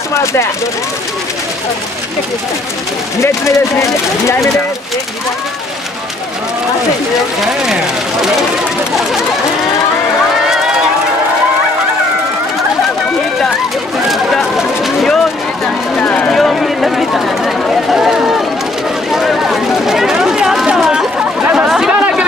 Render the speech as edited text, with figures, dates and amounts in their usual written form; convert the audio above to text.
もらって。2列目ですね。2台目です。見えた、よう見えた、よう見えた、見えた。しばらく。